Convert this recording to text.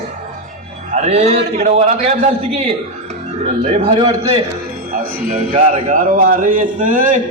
अरे, तिकडे वरात गायब झालती की. तिकडे लय भारी वाटतंय, असलं गार गार वार येतंय.